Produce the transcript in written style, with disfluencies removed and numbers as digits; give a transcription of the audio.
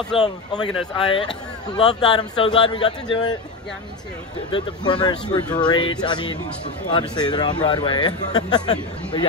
Awesome. Oh my goodness, I love that. I'm so glad we got to do it. Yeah, me too. The performers were great. I mean, obviously they're on Broadway. But yeah.